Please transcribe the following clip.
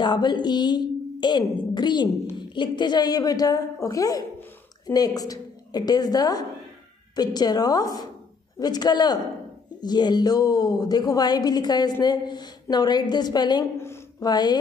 EEN, green. लिखते जाइए बेटा। Okay, next, it is the picture of which colour? Yellow. देखो Y भी लिखा है इसने। Now write the spelling.